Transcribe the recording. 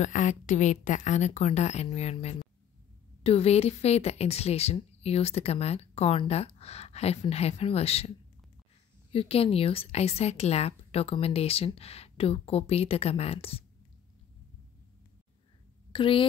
To activate the Anaconda environment. To verify the installation, use the command conda --version. You can use IsaacLab documentation to copy the commands. Create